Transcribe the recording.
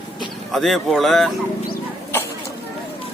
அதே போல.